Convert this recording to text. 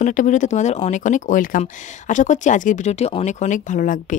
একটা ভিডিওতে তোমাদের অনেক অনেক welcome. আশা করছি আজকের ভিডিওটি অনেক অনেক ভালো লাগবে।